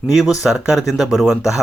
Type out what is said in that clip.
ನೀವು ಸರ್ಕಾರದಿಂದ ಬರುವಂತಹ